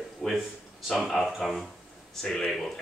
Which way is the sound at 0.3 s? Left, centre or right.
Centre.